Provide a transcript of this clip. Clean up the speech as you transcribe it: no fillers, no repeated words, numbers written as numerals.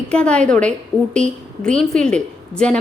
ലഭിക്കാതായതോടെ Ooty ഗ്രീൻഫീൽഡിൽ Janam.